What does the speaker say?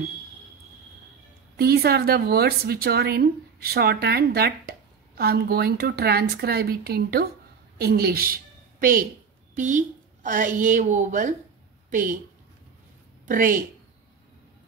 These are the words which are in shorthand that I am going to transcribe it into English. Pay, P A O L, pay. Pray.